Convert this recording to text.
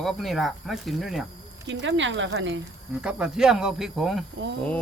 กับนี่ล่ะมากินอยู่เนี่ย กินกับหยังล่ะคะนี่ กับกระเทียมกับพริกผง โอ้ โอ้